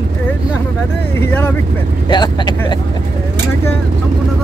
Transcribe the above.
না না, Arabic man. ওনাকে সম্পূর্ণ।